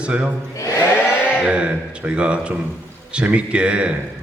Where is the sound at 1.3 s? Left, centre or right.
Centre.